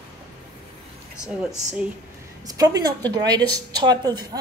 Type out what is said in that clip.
So let's see. It's probably not the greatest type of...